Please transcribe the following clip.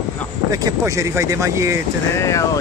No. Perché poi ci rifai dei magliette.